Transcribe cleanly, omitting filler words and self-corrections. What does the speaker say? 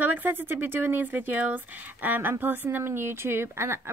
So excited to be doing these videos and posting them on YouTube, and I